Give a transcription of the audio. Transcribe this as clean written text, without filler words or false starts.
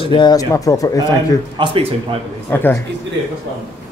Yeah, that's my property, thank you. I'll speak to him privately. So Okay.